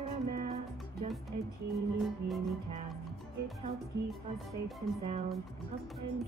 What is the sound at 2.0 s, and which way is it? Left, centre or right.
Music, centre.